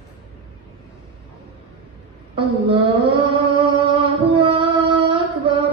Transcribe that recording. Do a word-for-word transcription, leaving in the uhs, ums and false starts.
Allahu Akbar.